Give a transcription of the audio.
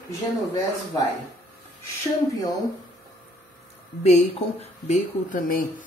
Genovese vai champignon, bacon, bacon também.